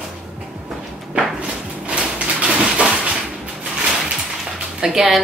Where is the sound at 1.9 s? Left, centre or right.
Right.